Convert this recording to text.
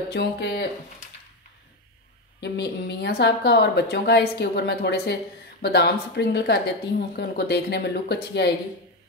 बच्चों के, ये मियाँ साहब का और बच्चों का, इसके ऊपर मैं थोड़े से बादाम स्प्रिंकल कर देती हूँ कि उनको देखने में लुक अच्छी आएगी।